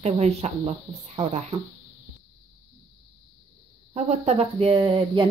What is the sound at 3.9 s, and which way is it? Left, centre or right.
Speech, right.